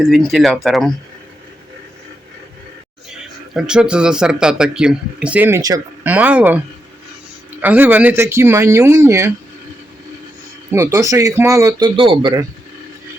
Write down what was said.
Під вентилятором. От що це за сорта такі? Семечок мало, але вони такі манюні. Ну, то, що їх мало, то добре.